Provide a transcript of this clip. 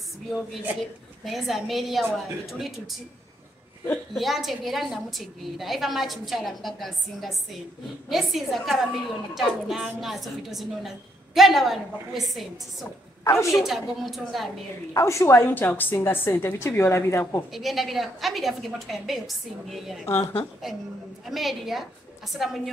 Sibyogedde, naye nze Ameria wange tuli tuti, yantegeera, namutegeera. Eva maki mukyala mugagga, nsinga ssente, naye siyinza kaba 5 miliyoni nanga Sofi tozinona, genda wano bakuwe ssente. So yeetaaga omuntu nga Ameria. How sure are you nti akusinga ssente? Biki byolabirako? Ebyendabirako, Amelia avuga emotoka yabbeeyi okusinga eyange. Amelia asala mu.